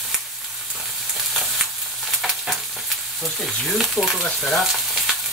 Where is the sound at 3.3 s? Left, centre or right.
Centre.